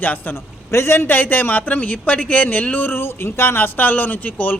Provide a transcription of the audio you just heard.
చేస్తాను. ప్రజెంట్ అయితే మాత్రం ఇప్పటికే నెల్లూరు ఇంకా నష్టాల్లో నుంచి.